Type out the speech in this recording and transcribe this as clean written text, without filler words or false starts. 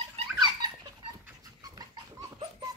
(no speech)